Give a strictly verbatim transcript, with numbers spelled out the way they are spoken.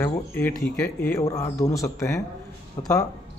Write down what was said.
है वो ए ठीक है, ए और आर दोनों सत्य हैं तथा।